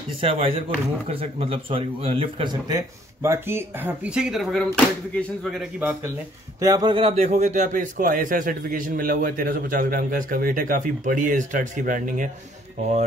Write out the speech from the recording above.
जिससे आप वाइजर को रिमूव कर सकते, मतलब सॉरी लिफ्ट कर सकते हैं। बाकी पीछे की तरफ अगर हम सर्टिफिकेशन वगैरह की बात कर लें तो यहाँ पर अगर आप देखोगे तो यहाँ पे इसको ISI certification मिला हुआ है। 1350 ग्राम का इसका वेट है, काफ़ी बड़ी है स्टड्स की ब्रांडिंग है। और